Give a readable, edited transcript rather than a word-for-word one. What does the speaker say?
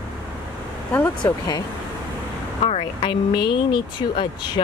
That looks okay. All right, I may need to adjust.